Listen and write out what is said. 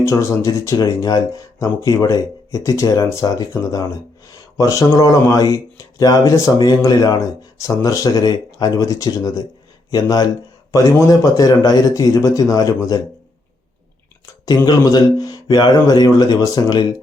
സഞ്ചരിച്ചു കഴിഞ്ഞാൽ നമുക്ക് ഇവിടെ എത്തിച്ചേരാൻ സാധിക്കുന്നതാണ്. വർഷങ്ങളോളമായി രാവിലെ സമയങ്ങളിലാണ് സന്ദർശകരെ അനുവദിച്ചിരുന്നത്. എന്നാൽ 13/10/2024 മുതൽ തിങ്കൾ മുതൽ വ്യാഴം വരെയുള്ള ദിവസങ്ങളിൽ.